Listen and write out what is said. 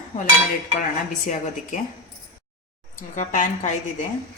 ಒಲೆ ಮೇಲೆ ಇಟ್ಕೊಳ್ಳೋಣ ಬಿಸಿ ಆಗೋದಕ್ಕೆ. ಈಗ ಪ್ಯಾನ್ ಕಾಯ್ದಿದೆ.